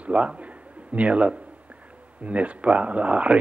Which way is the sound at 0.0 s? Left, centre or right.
Right.